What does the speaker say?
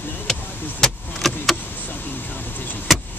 9 o'clock is the crawfish sucking competition.